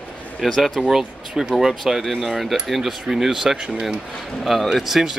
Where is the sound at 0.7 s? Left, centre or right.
Centre.